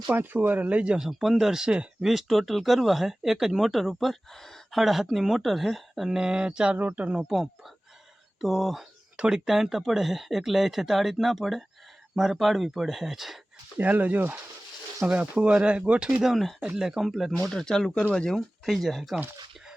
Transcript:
પાંચ ફુવારા લઈ જાઉં છું, 15 છે, 20 ટોટલ કરવા છે એક જ મોટર ઉપર. 7.5ની મોટર છે અને 4 રોટરનો પંપ. તો થોડીક તાણ તો પડે છે, એકલા હાથે તાળી જ ના પડે, મારે પાડવી પડે છે આજ. હાલો જો હવે આ ફુવારા ગોઠવી દઉં ને એટલે કમ્પ્લેટ મોટર ચાલુ કરવા જેવું થઈ જાય કામ.